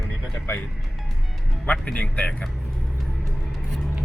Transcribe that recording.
ตรงนี้ก็จะไป วัดพะเนียงแตกครับ